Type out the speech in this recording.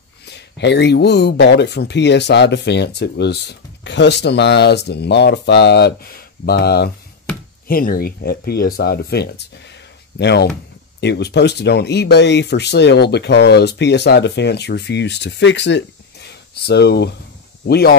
Harry Wu bought it from PSI Defense. It was customized and modified by Henry at PSI Defense. Now, it was posted on eBay for sale because PSI Defense refused to fix it. So we